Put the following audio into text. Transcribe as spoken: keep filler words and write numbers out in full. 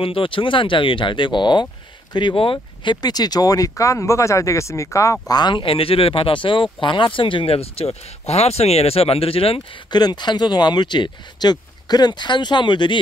도 정산작용이 잘 되고, 그리고 햇빛이 좋으니까 뭐가 잘 되겠습니까? 광에너지를 받아서 광합성 정리해서, 광합성에 의해서 만들어지는 그런 탄소 동화물질, 즉 그런 탄수화물들이.